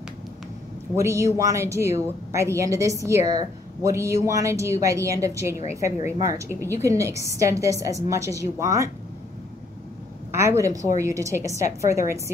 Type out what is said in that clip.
What do you want to do by the end of this year? What do you want to do by the end of January, February, March? You can extend this as much as you want. I would implore you to take a step further and see.